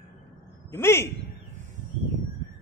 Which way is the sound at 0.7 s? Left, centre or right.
Centre.